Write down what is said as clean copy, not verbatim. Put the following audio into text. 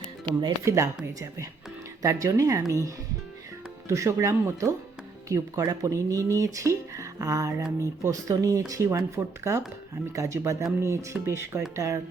তোমরা এর ফিদা হয়ে যাবে। তার জন্যে আমি 200 গ্রাম মতো কিউব করা পনির নিয়ে নিয়েছি, আর আমি পোস্ত নিয়েছি 1/4 কাপ, আমি কাজু বাদাম নিয়েছি বেশ কয়েকটা।